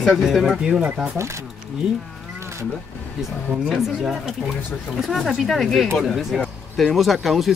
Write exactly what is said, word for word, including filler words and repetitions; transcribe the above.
Le retiro la tapa y con ya. ¿Es una tapita de qué? Tenemos acá un sistema.